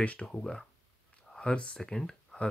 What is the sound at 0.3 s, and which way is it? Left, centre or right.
Speech, centre.